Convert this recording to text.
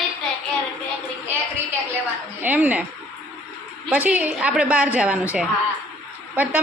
એક રીટેક લેવાનું છે. એમ ને? પછી આપણે બહાર જવાનું છે. પણ.